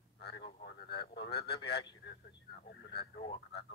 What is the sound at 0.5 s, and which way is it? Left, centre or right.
Speech, left.